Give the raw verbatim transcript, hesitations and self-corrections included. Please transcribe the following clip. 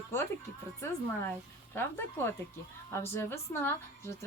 Котики про це знають. Правда, котики? А вже весна, вже.